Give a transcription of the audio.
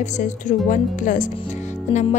cells through 1 plus. The number.